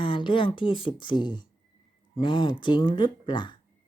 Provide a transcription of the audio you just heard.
เรื่องที่ 14 แน่จริงหรือเปล่า